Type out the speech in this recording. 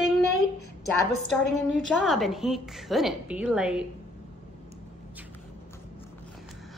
Nate. Dad was starting a new job and he couldn't be late.